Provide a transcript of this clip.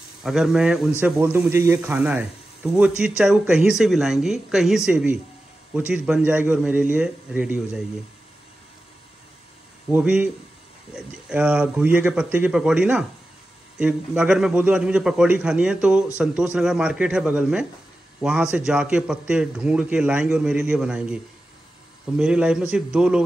अगर मैं उनसे बोल दूँ मुझे ये खाना है तो वो चीज़ चाहे वो कहीं से भी लाएंगी, कहीं से भी वो चीज़ बन जाएगी और मेरे लिए रेडी हो जाएगी। वो भी घुइये के पत्ते की पकौड़ी ना, एक अगर मैं बोल दूँ आज मुझे पकौड़ी खानी है तो संतोष नगर मार्केट है बगल में, वहाँ से जाके पत्ते ढूंढ के लाएंगे और मेरे लिए बनाएंगे। तो मेरी लाइफ में सिर्फ दो लोग।